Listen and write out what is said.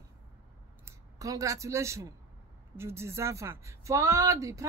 Congratulations. You deserve am. For all the.